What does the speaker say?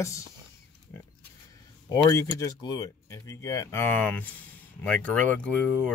Or you could just glue it. If you get like Gorilla Glue.